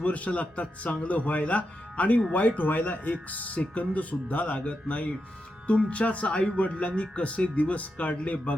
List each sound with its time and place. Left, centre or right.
0.0 s speech: left